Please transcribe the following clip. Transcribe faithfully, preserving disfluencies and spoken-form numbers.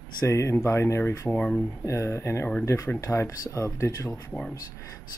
say in binary form uh, and or different types of digital forms.